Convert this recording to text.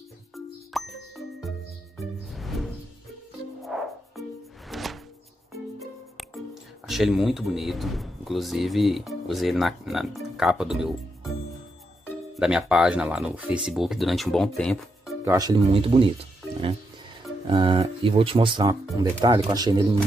Achei ele muito bonito, inclusive usei ele na capa da minha página lá no Facebook durante um bom tempo, que eu acho ele muito bonito, né? E vou te mostrar um detalhe que eu achei nele.